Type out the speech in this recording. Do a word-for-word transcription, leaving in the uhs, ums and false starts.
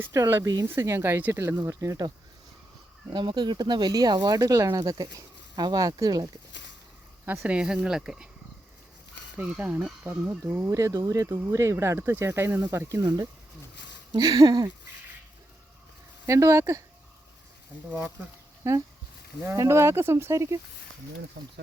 ഇഷ്ടമുള്ള ബീൻസ് ഞാൻ കഴിച്ചിട്ടില്ലെന്ന് പറഞ്ഞു കേട്ടോ. നമുക്ക് കിട്ടുന്ന വലിയ അവാർഡുകളാണ് അതൊക്കെ, ആ വാക്കുകളൊക്കെ, ആ സ്നേഹങ്ങളൊക്കെ. അപ്പോൾ ഇതാണ്. അപ്പം അങ്ങ് ദൂരെ ദൂരെ ദൂരെ ഇവിടെ അടുത്ത് ചേട്ടായി നിന്ന് പറിക്കുന്നുണ്ട്. രണ്ട് വാക്ക്. രണ്ട് വാക്ക്. ആ? രണ്ട് വാക്ക് സംസാരിക്കും. എന്താണ് സംസാരിക്കും?